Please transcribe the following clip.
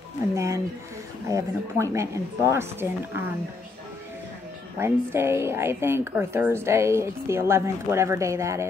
And then I have an appointment in Boston on Wednesday, I think, or Thursday. It's the 11th, whatever day that is.